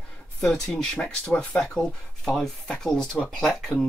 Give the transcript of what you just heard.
13 schmecks to a feckle, 5 feckles to a pleck, and